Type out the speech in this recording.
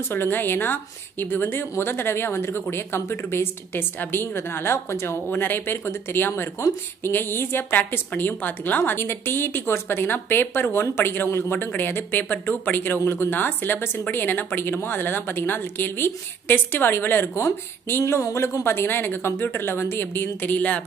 சொல்லுங்கள். ஏன்னா இது வந்து முதல் தடவையாக வந்திருக்கக்கூடிய computer based test அப்படிங்கிறதுனால கொஞ்சம் நிறைய பேருக்கு வந்து தெரியாமல் இருக்கும். நீங்கள் ஈஸியாக ப்ராக்டிஸ் பண்ணியும் பார்த்துக்கலாம். இந்த டிஇடி கோர்ஸ் பார்த்தீங்கன்னா பேப்பர் 1 படிக்கிறவங்களுக்கு மட்டும் கிடையாது, பேப்பர் 2 படிக்கிறவங்களுக்கும் தான். சிலபஸின் படி என்னென்ன படிக்கணுமோ அதில் தான் பார்த்தீங்கன்னா அதில் கேள்வி டெஸ்ட் வடிவில் இருக்கும். நீங்களும் உங்களுக்கும் பார்த்தீங்கன்னா எனக்கு கம்ப்யூட்டரில் வந்து எப்படின்னு தெரியல.